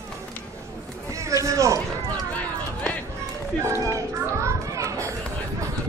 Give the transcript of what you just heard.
Igre, Neno!